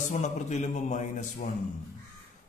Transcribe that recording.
1 അപ്പുറത്ത് ചെല്ലുമ്പോൾ -1.